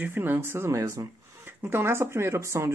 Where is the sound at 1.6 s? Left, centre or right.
Right.